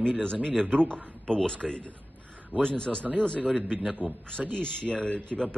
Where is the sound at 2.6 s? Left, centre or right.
Left.